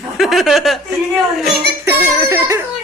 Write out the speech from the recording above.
തിരിഞ്ഞു.